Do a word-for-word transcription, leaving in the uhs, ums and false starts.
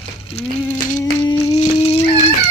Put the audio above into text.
Mm.